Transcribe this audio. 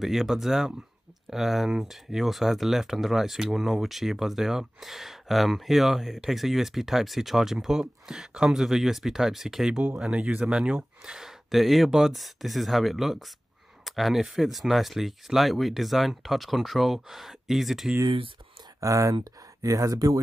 The earbuds out, and it also has the left and the right, so you will know which earbuds they are. Here it takes a USB Type-C charging port, comes with a USB Type-C cable and a user manual. The earbuds, this is how it looks, and it fits nicely. It's lightweight design, touch control, easy to use, and it has a built-in